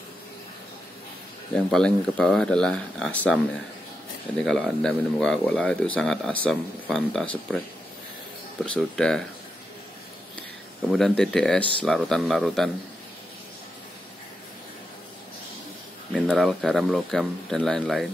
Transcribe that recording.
Yang paling ke bawah adalah asam ya. Jadi kalau Anda minum Coca-Cola itu sangat asam, Fanta, Sprite, bersoda. Kemudian TDS, larutan-larutan mineral, garam, logam, dan lain-lain.